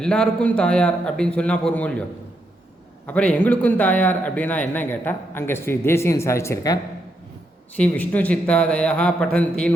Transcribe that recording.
எல்லாருக்கும் தாயார் அப்படின்னு சொன்னால் போருமோ இல்லையோ? அப்புறம் எங்களுக்கும் தாயார் அப்படின்னா என்ன கேட்டால் அங்கே ஸ்ரீ தேசிகன் சாதிச்சிருக்கார். ஸ்ரீ விஷ்ணு சித்தாதயா படந்தின்னு.